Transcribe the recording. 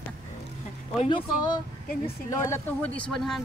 Oh, look, oh. Can you sing Lola Tuhod is 100.